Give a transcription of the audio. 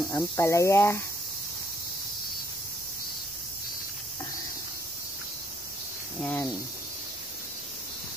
Ampalaya. Yan.